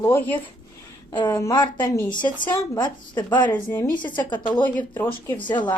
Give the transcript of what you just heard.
Каталогів марта місяця, бачите, березня місяця каталогів трошки взяла.